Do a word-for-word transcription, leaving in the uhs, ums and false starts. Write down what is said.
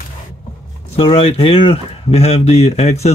So right here we have the access.